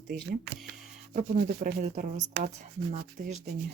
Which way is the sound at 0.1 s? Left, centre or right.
Right.